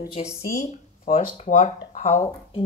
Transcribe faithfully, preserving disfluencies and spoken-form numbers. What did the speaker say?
You just see first what how.